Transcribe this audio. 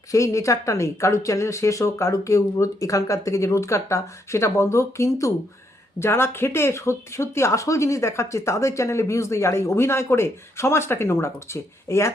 সেই নেচারটা নেই। কারুর চ্যানেল শেষ হোক, কারু কেউ এখানকার থেকে যে রোজগারটা সেটা বন্ধ হোক, কিন্তু যারা খেটে সত্যি সত্যি আসল জিনিস দেখাচ্ছে তাদের চ্যানেলে ভিউজ নেই, আর এই অভিনয় করে সমাজটাকে নোংরা করছে। এই।